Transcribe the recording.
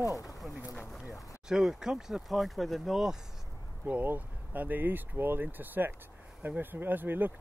Running along here. So we've come to the point where the north wall and the east wall intersect, and as we look